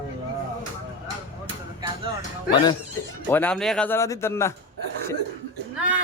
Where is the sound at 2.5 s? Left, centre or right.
Centre.